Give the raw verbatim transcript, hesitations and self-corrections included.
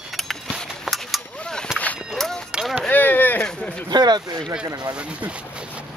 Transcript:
¡Eh! Espérate, sacan el balón.